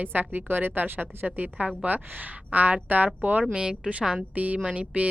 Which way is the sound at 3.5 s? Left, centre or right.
Right.